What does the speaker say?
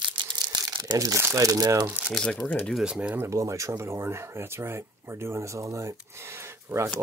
Andrew's excited now. He's like, we're going to do this, man. I'm going to blow my trumpet horn. That's right. We're doing this all night. Rock.